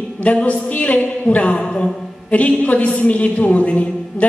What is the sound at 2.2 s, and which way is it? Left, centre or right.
A woman's voice, left.